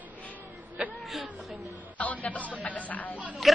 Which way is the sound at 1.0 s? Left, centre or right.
Centre.